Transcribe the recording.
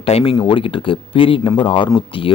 Timing ஓடிக்கிட்டு இருக்கு. Period number 607.